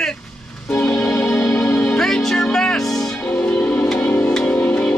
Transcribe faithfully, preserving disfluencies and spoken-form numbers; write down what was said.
Paint your mess!